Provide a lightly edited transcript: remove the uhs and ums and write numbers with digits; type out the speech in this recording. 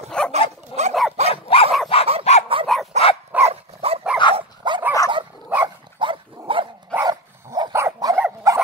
(no speech)